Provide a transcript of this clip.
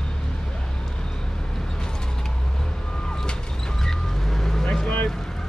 Thanks, mate.